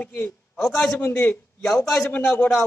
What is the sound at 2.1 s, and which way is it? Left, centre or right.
Speech, centre.